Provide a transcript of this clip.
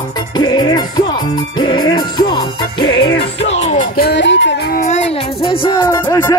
Eso, eso, eso. Qué bonito cómo bailas eso. Ese.